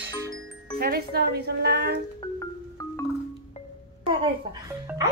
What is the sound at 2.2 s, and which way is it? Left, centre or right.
Marimba, centre.